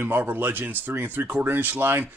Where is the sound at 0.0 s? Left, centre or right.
Right.